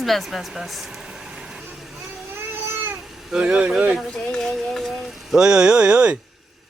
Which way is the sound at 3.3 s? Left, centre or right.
Centre.